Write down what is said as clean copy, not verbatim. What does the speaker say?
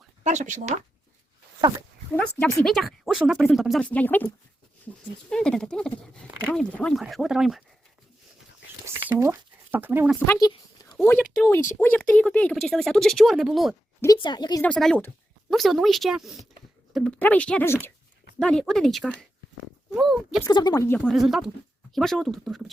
Перша пішла. Так, у нас я всі витяг. Ось що у нас по результатам. Зараз я їх витру. Витираємо, витираємо, хорошо, витираємо. Все. Так, вони у нас сухенькі. Ой, як троєчі, ой, як 3 копійки почистилися. А тут же ж чорне було. Дивіться, який здався нальот. Ну, все одно іще. Треба іще держать. Далі одиничка. Ну, я б сказав, немає ніякого результату. Хіба що отут трошки.